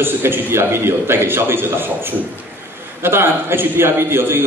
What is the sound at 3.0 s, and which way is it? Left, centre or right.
A man's voice, right.